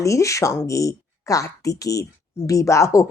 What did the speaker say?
কালীর সঙ্গে কার্তিকের বিবাহ।